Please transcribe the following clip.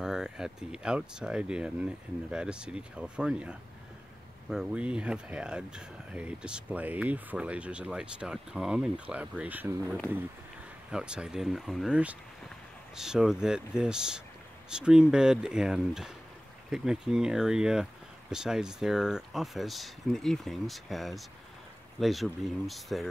Are at the Outside Inn in Nevada City, California, where we have had a display for lasersandlights.com in collaboration with the Outside Inn owners, so that this stream bed and picnicking area besides their office in the evenings has laser beams that